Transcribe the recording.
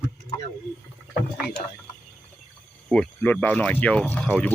พู้น รถบ่าวน้อยเกี่ยวข้าวอยู่